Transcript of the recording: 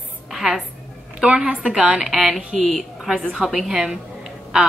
Thorne has the gun and Cress is helping him.